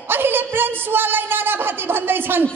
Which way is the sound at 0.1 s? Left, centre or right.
Right.